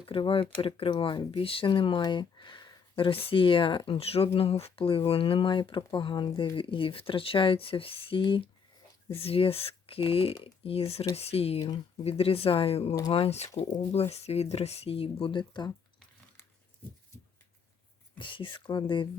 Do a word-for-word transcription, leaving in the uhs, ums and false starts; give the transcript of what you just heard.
Перекриваю, перекриваю. Більше немає. Росія жодного впливу, немає пропаганди і втрачаються всі зв'язки із Росією. Відрізаю Луганську область від Росії. Буде так. Всі склади.